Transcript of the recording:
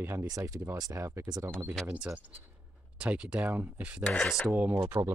Handy safety device to have, because I don't want to be having to take it down if there's a storm or a problem.